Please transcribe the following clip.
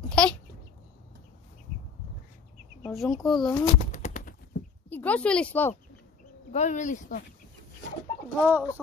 Okay. He grows really slow. He grows really slow. Grow.